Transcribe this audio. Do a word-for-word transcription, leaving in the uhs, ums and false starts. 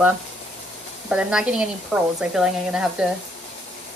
But I'm not getting any pearls. I feel like I'm gonna have to.